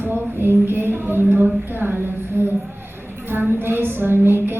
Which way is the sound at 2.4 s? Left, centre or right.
Right.